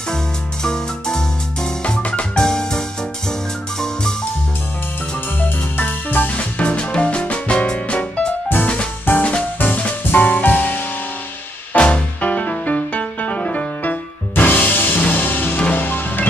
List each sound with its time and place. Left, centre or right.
0.7 s music: centre
2.0 s music: left
2.4 s music: centre
5.4 s music: left
6.3 s music: left
9.1 s music: left
9.8 s music: left
11.7 s music: left